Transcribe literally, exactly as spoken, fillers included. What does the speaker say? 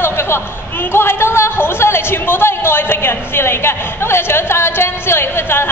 嘅，佢話唔怪得啦，好犀利，全部都係外籍人士嚟嘅。咁其實除咗讚阿 Jam 之外，亦都係讚下。